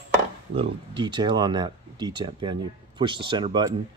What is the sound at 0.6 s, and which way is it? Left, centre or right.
Speech, centre.